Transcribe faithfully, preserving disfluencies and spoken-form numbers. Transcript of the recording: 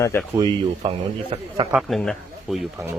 น่าจะคุยอยู่ฝั่งนู้นอีกสักสักพักหนึ่งนะ คุยอยู่ฝั่งนู้น